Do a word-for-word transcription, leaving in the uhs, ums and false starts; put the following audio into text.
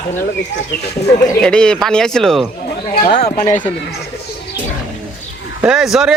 এটি পানি আইছিল? হ্যাঁ, পানি আইছিল। এই জোরে।